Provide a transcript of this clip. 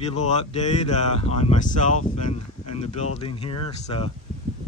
You a little update on myself and the building here. So.